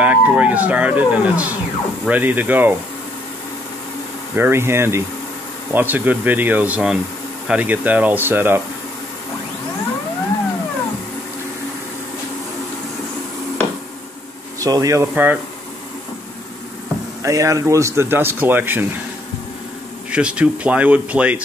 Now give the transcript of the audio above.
Back to where you started, and it's ready to go. Very handy. Lots of good videos on how to get that all set up. So the other part I added was the dust collection. It's just two plywood plates.